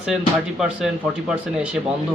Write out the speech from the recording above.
30%, 40% এসে বন্ধ।